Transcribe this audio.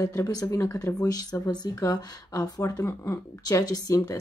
Trebuie să vină către voi și să vă zică foarte ceea ce simte.